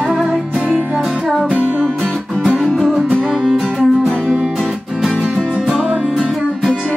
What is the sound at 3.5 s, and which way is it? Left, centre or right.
Music, centre.